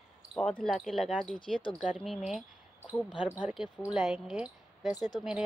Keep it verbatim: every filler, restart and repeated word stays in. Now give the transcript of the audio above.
पौध ला के लगा दीजिए तो गर्मी में खूब भर भर के फूल आएंगे। वैसे तो मेरे।